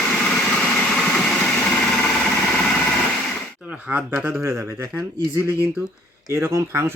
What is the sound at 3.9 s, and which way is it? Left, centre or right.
Speech, right.